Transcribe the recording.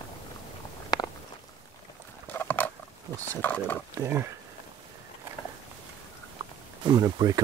I'll set that up there. I'm going to break